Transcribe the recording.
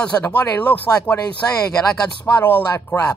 And what he looks like when he's saying it. I can spot all that crap.